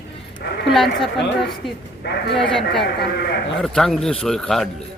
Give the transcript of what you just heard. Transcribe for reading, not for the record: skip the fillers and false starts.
फुलांचं पण व्यवस्थित नियोजन करता. फार चांगली सोय काढली.